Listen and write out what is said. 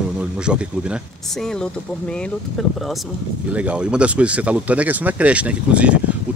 No Jockey Club, né? Sim, luto por mim, luto pelo próximo. Que legal. E uma das coisas que você está lutando é a questão da creche, né? Que inclusive o